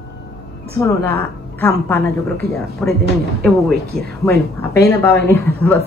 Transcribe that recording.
Sonó la campana, yo creo que ya por ahí venir Ebubekir. Bueno, apenas va a venir.